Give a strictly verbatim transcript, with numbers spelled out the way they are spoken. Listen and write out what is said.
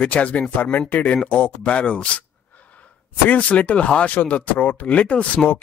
Which has been fermented in oak barrels. Feels little harsh on the throat, little smoky.